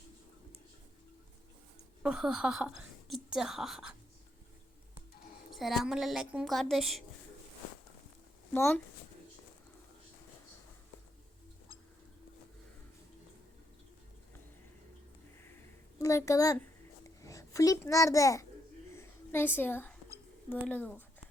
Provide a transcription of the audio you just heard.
Gitti. Selamünaleyküm kardeş. Lan. Bir dakika lan. Flip nerede? Neyse ya. Böyle de olur.